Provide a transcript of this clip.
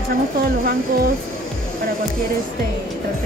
Usamos todos los bancos para cualquier transferencia.